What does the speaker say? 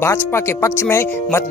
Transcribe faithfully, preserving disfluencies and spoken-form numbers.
भाजपा के पक्ष में मत।